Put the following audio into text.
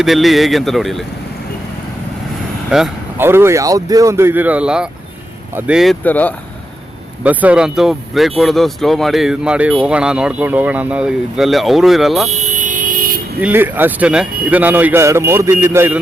ಇದೆಲ್ಲಿ ಹೇಗೆ ಅಂತ ನೋಡಿ ಇಲ್ಲಿ. ಅವರು ಯಾವುದೇ ಒಂದು ಇದಿರಲ್ಲ, ಅದೇ ಥರ ಬಸ್ ಅವರಂತೂ ಬ್ರೇಕ್ ಹೊಡೆದು ಸ್ಲೋ ಮಾಡಿ ಇದು ಮಾಡಿ ಹೋಗೋಣ, ನೋಡ್ಕೊಂಡು ಹೋಗೋಣ ಅನ್ನೋ ಇದರಲ್ಲಿ ಅವರು ಇರಲ್ಲ. ಇಲ್ಲಿ ಅಷ್ಟೇ. ಇದು ನಾನು ಈಗ 2-3 ದಿನದಿಂದ ಇದನ್ನ.